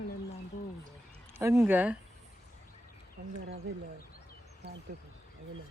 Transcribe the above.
எல்லாம் போகுது. எங்க? அங்கே ரவில காட்டுக்கு அதில்.